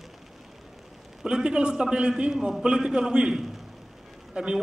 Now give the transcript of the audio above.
Political stability mo political will hemi